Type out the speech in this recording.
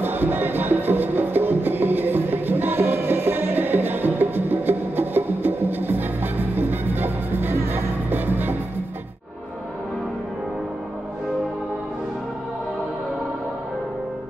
(no speech)